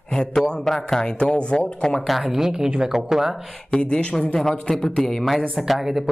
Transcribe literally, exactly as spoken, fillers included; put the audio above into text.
Retorno para cá. Então eu volto com uma carguinha que a gente vai calcular e deixo mais um intervalo de tempo T, aí mais essa carga é depositada.